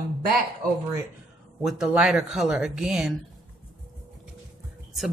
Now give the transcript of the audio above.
Back over it with the lighter color again to